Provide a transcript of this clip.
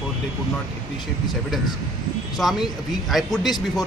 They could not appreciate this evidence. So I put this before.